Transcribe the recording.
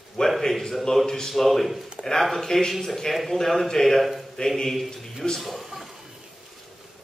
Web pages that load too slowly, and applications that can't pull down the data they need to be useful.